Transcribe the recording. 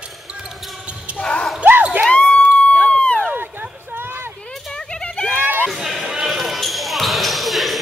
Woo! Yes! Get in there, get in there!